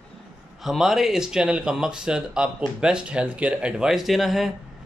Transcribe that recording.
हमारे इस चैनल का मकसद आपको best health care advice देना है।